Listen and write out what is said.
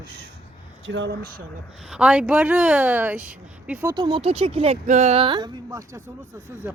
Kiralamış yani. Ay Barış. Bir foto moto çekilek kız. Evin bahçesi olursa söz yap.